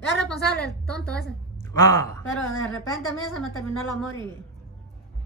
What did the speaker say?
Es responsable el tonto ese. Ah. Pero de repente a mí se me terminó el amor y...